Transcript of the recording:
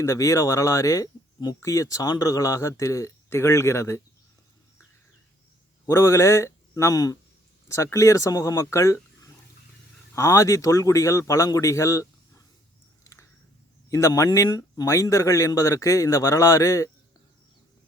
இந்த வீர வரலாறே முக்கிய சான்றுகளாக திகழ்கிறது. உறவுகளே, நம் சக்கிலியர் சமூக மக்கள் ஆதி தொல்குடிகள், பழங்குடிகள், இந்த மண்ணின் மைந்தர்கள் என்பதற்கு இந்த வரலாறு.